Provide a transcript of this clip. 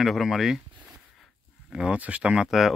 Dohromady, jo, což tam na té